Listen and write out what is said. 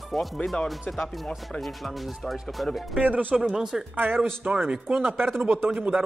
Foto bem da hora do setup e mostra pra gente lá nos stories que eu quero ver. Pedro, sobre o Mancer Aerostorm. Quando aperta no botão de mudar